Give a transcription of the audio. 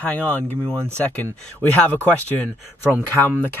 Hang on, give me 1 second. We have a question from Cam the